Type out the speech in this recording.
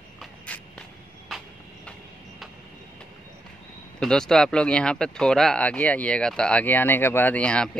तो दोस्तों आप लोग यहाँ पे थोड़ा आगे आइएगा, तो आगे आने के बाद यहाँ पे।